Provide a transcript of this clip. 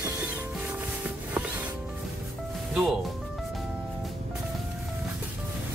どう？